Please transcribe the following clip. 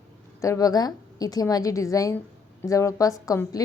तर बघा, इथे माझी डिझाईन जवळपास कंप्लीट.